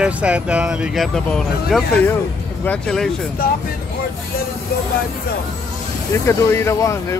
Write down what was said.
Sat down and he got the bonus. Good for you. Congratulations. Stop it or let it go by itself. You could do either one.